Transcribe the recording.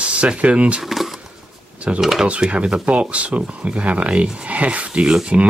Second, in terms of what else we have in the box, we have a hefty looking